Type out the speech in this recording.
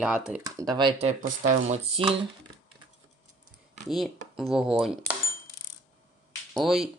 Давайте поставимо ціль і вогонь. Ой.